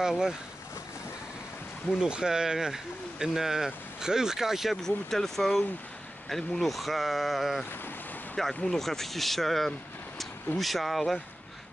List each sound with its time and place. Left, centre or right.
0.0 s speech: centre
2.0 s speech: right
4.8 s speech: centre
8.6 s speech: centre